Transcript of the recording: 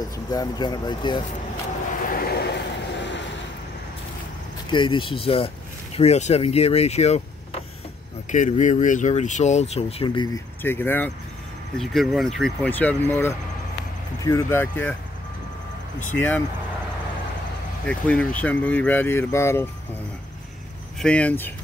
Some damage on it right there. Okay, this is a 307 gear ratio. Okay, the rear rear is already sold, so it's going to be taken out. There's a good running 3.7 motor. Computer back there. ECM. Air cleaner assembly, radiator bottle, fans.